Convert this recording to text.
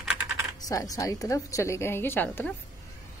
सारी तरफ चले गए हैं ये चारों तरफ।